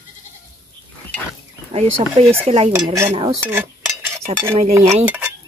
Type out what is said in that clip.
यो सबै यसकै लागि भनेर बनाएको। सो सबै मैले यहीँ।